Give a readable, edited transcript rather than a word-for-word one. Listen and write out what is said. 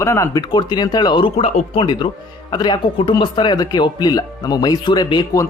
ನಾನು ಬಿಟ್ಕೊಡ್ತೀನಿ ಅಂತ ಹೇಳಿ ಅವರು ಕೂಡ ಒಪ್ಕೊಂಡಿದ್ರು. ಆದ್ರೆ ಯಾಕೋ ಕುಟುಂಬಸ್ಥರೇ ಅದಕ್ಕೆ ಒಪ್ಲಿಲ್ಲ, ನಮಗೆ ಮೈಸೂರೇ ಬೇಕು ಅಂತ.